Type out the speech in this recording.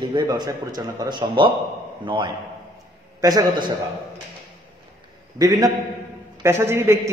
ব্যবসা পরিচালনা করা সম্ভব নয়। পেশাগত সেবা। বিভিন্ন পেশাজীবী ব্যক্তি।